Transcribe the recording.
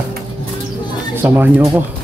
Samahan niyo ako.